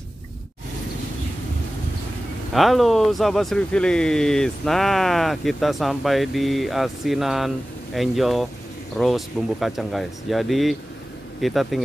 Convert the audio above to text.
Halo sahabat Sri Village. Nah, kita sampai di Asinan Angel Rose Bumbu Kacang guys. Jadi kita tinggal